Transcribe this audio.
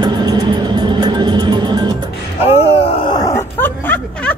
Oh!